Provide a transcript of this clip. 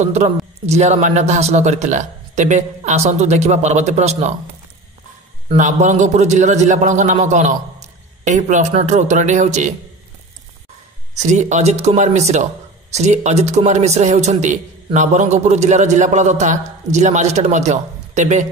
ସ୍ୱତନ୍ତ୍ର ଜିଲ୍ଲାର ମାନ୍ୟତା ହାସଲ କରିଥିଲା। ତେବେ ଆସନ୍ତୁ ଦେଖିବା ପରବର୍ତ୍ତୀ ପ୍ରଶ୍ନ। ନବରଙ୍ଗପୁର ଜିଲ୍ଲାର ଜିଲ୍ଲାପାଳଙ୍କ ନାମ କ'ଣ? ଏହି ପ୍ରଶ୍ନଟିର ଉତ୍ତରଟି ହେଉଛି ଶ୍ରୀ ଅଜିତ କୁମାର ମିଶ୍ର। ଶ୍ରୀ ଅଜିତ କୁମାର ମିଶ୍ର ହେଉଛନ୍ତି ନବରଙ୍ଗପୁର ଜିଲ୍ଲାର ଜିଲ୍ଲାପାଳ ତଥା ଜିଲ୍ଲା ମାଜିଷ୍ଟ୍ରେଟ୍ ମଧ୍ୟ। ତେବେ।